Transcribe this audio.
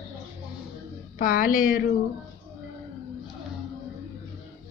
పాలేరు.